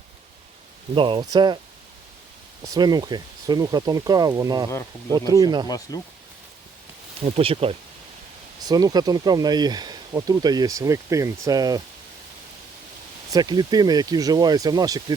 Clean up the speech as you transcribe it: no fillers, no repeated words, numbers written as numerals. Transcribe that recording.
Да, оце свинухи. Свинуха тонка, вона Зверху, блядь, отруйна. Маслюк. Ну, почекай. Свинуха тонка, в неї отрута є, лектин. Це клітини, які вживаються в наші клітини.